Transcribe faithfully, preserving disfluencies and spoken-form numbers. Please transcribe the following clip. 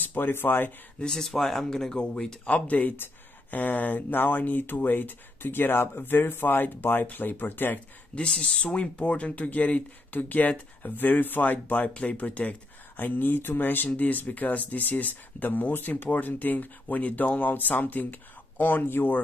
Spotify. This is why I'm gonna go with update, and now I need to wait to get up verified by PlayProtect. This is so important to get it, to get verified by PlayProtect. I need to mention this because this is the most important thing when you download something on your